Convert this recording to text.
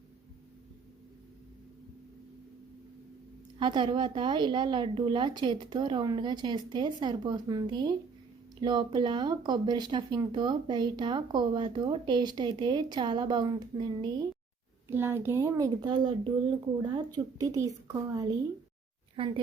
ఆ తర్వాత ఇలా లడ్డూలా చేతితో రౌండ్గా చేస్తే సరిపోతుంది. లోపల కొబ్బరి స్టఫింగ్తో బయట కోవాతో టేస్ట్ అయితే చాలా బాగుంటుందండి. ఇలాగే మిగతా లడ్డూలను కూడా చుట్టి తీసుకోవాలి. అంతే.